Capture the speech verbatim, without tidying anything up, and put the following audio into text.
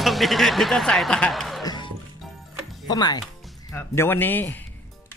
ตรงนี้เดี๋ยวจะใส่ตา พ่อใหม่ เดี๋ยววันนี้